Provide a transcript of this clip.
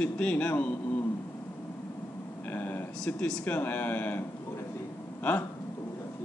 CT, né? CT scan é. Tomografia. Hã? Tomografia.